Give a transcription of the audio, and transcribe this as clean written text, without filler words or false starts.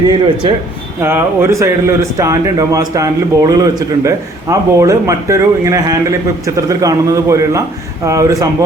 ഏരിയയിൽ വെച്ച് ഒരു സൈഡിൽ ഒരു സ്റ്റാൻഡ് ഉണ്ടാവും. ആ സ്റ്റാൻഡിൽ ബോളുകൾ വെച്ചിട്ടുണ്ട്. ആ ബോള് മറ്റൊരു ഇങ്ങനെ ഹാൻഡിൽ ഇപ്പോൾ ചിത്രത്തിൽ കാണുന്നത് പോലെയുള്ള ഒരു സംഭവം.